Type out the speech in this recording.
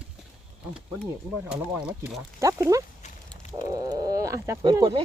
เอ้าวันนี้มึงว่าเอาน้ำอ้อยมากินวะ จับขึ้นมา เอออ่ะจับขึ้นมา เปิดขวดไหม